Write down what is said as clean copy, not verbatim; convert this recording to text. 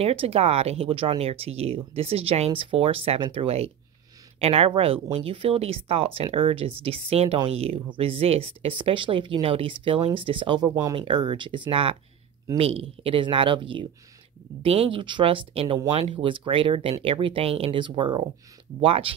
Near to God, and he will draw near to you. This is James 4:7-8. And I wrote, when you feel these thoughts and urges descend on you, resist, especially if you know these feelings, this overwhelming urge is not me. It is not of you. Then you trust in the one who is greater than everything in this world. Watch.